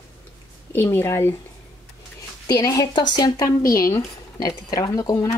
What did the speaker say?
Y mirar, tienes esta opción también. Estoy trabajando con una